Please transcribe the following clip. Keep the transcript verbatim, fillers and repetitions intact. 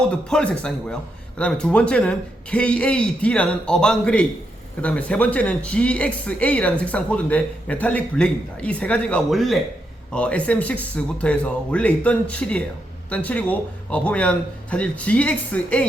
Pearl 색상이고요. 그 다음에 두 번째는 케이에이디라는 Urban Gray, 그 다음에 세 번째는 지엑스에이라는 색상 코드인데 Metallic Black입니다. 이 세 가지가 원래 어, 에스엠식스부터 해서 원래 있던 칠이에요. 있던 칠이고 어, 보면 사실 지엑스에이.